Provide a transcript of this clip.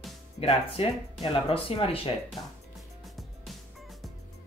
Grazie e alla prossima ricetta!